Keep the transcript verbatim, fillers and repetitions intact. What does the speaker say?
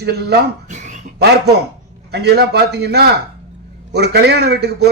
எல்லாம் பார்ப்போம். அங்கெல்லாம் பார்த்தீங்கன்னா ஒரு கல்யாண வீட்டுக்கு.